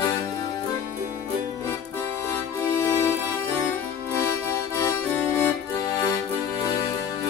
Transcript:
(no speech)